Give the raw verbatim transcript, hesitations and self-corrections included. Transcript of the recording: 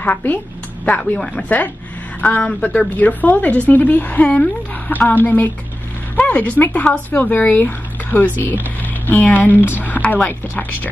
Happy that we went with it. Um, but they're beautiful. They just need to be hemmed. Um, they make, I don't know, they just make the house feel very cozy, and I like the texture.